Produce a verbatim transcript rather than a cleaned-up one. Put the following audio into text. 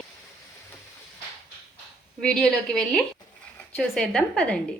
వీడియోలోకి వెళ్ళి చూసేద్దాం పదండి.